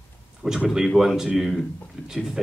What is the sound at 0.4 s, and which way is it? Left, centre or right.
Speech, centre.